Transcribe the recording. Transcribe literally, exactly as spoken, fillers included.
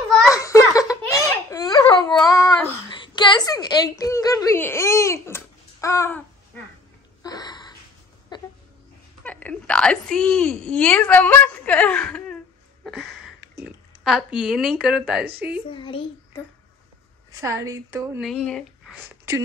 भगवान, कैसे एक्टिंग कर रही है। एक आ। तासी ये सब मत कर, आप ये नहीं करो ताशी। साड़ी तो साड़ी तो नहीं है।